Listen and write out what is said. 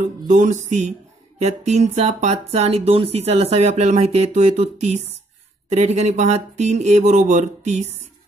2c. या 3चा, 5चा आणि 2cचा लसावी आपल्याला माहिती आहे, तो येतो 30. तर या ठिकाणी पहा, 3a बरोबर 30.